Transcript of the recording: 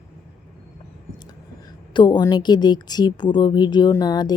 তো অনেকে দেখছি পুরো ভিডিও না।